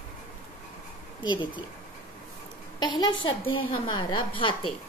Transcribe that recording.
ये देखिए, पहला शब्द है हमारा भाते।